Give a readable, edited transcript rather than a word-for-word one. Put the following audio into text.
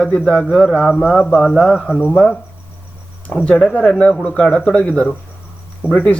ಇದ್ದಾಗ ರಾಮ, ಬಾಲ, ಹನುಮ ಜಡಗರನ್ನು ಹುಡುಕಾಡತೊಡಗಿದರು. ಬ್ರಿಟಿಷ್.